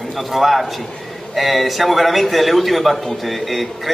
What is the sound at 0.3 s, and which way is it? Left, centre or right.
A man's voice, centre.